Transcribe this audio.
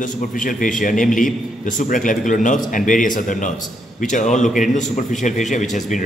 The superficial fascia, namely the supraclavicular nerves and various other nerves, which are all located in the superficial fascia, which has been